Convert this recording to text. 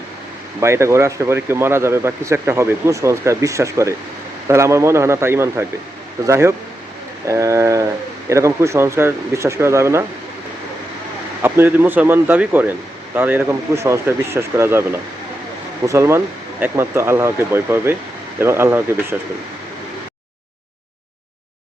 বা এটা ঘরে আসতে পারে কেউ মারা যাবে বা কিছু একটা হবে, কুসংস্কার বিশ্বাস করে, তাহলে আমার মনে হয় না তার ইমান থাকবে। তো যাই হোক, এরকম কুসংস্কার বিশ্বাস করা যাবে না। আপনি যদি মুসলমান দাবি করেন তাহলে এরকম কুসংস্কার বিশ্বাস করা যাবে না। মুসলমান একমাত্র আল্লাহকে ভয় পাবে এবং আল্লাহকে বিশ্বাস করবে।